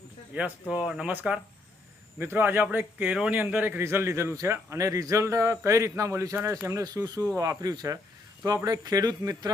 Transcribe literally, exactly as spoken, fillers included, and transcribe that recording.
Yes, તો નમસ્કાર મિત્રો, આજે આપણે કેરોની અંદર એક રિઝલ્ટ લીધેલું છે અને રિઝલ્ટ કઈ રીતના મળ્યું છે અને એમને શું શું વાપર્યું છે, તો આપણે ખેડૂત મિત્ર.